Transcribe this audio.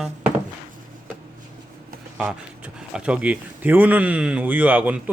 저기 데우는 우유하고는 또.